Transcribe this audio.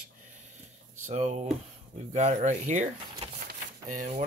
So we've got it right here. And what